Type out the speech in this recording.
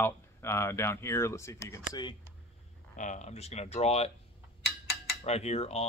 Out down here, let's see if you can see. I'm just going to draw it right here on.